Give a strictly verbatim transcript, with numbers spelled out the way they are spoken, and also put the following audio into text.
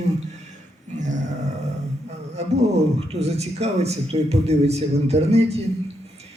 Е, Або хто зацікавиться, той подивиться в інтернеті.